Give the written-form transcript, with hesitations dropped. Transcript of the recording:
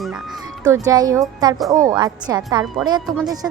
না। তো যাই হোক, তারপর ও আচ্ছা, তারপরে আর তোমাদের সাথে।